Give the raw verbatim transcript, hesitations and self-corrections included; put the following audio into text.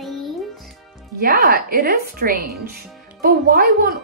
Yeah, it is strange. But why won't